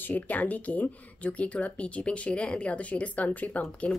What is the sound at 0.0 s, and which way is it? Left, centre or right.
Speech, left.